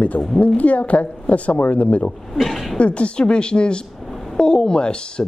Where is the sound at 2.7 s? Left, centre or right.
Left.